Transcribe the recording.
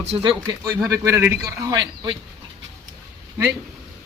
হচ্ছে যে ওকে ওইভাবে করে রেডি করা হয় না। ওই এই।